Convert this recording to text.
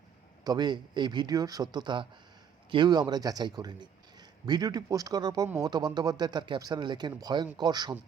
তবে এই ভিডিওর সত্যতা কেউ আমরা যাচাই করিনি। ভিডিওটি পোস্ট করার পর মমতা বন্দ্যোপাধ্যায় তার ক্যাপশনে লেখেন, ভয়ঙ্কর সন্ত্রাস।